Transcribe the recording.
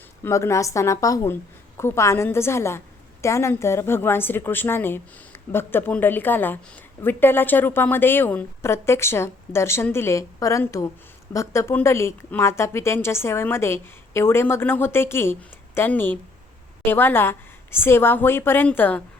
मग्न असताना पाहून खूप आनंद झाला. त्यानंतर भगवान श्रीकृष्णाने भक्त पुंडलिकाला विठ्ठलाच्या रूपामध्ये येऊन प्रत्यक्ष दर्शन दिले. परंतु भक्त पुंडलिक मातापित्यांच्या सेवेमध्ये एवढे मग्न होते की त्यांनी देवाला सेवा होईपर्यंत.